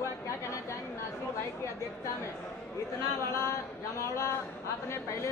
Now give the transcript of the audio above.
क्या कहना चाहेंगे नासिर भाई की अध्यक्षता में इतना बड़ा जमावड़ा आपने पहले?